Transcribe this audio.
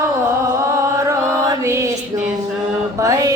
ઓરો Vishnu.